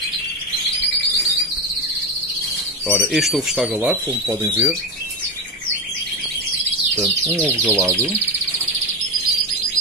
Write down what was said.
Ora, este ovo está galado, como podem ver. Portanto, um ovo galado.